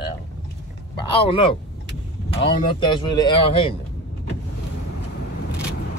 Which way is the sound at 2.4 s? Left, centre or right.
Centre.